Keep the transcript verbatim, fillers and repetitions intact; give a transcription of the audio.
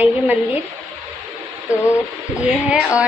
मंदिर तो ये है। और।